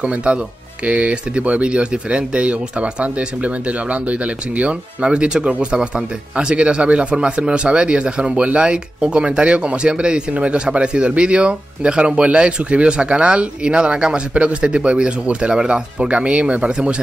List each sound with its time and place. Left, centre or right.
0.0 s speech: right